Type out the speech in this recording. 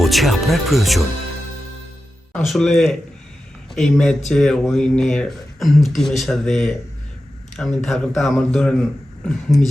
বোঝে আপনার প্রয়োজন। আসলে এই ম্যাচে উইনের টিমের সাথে আমি থাকাটা আমার ধরেন।